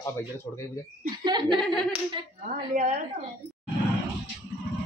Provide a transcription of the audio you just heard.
अब भैया छोड़ के मुझे। हाँ ले आया तो।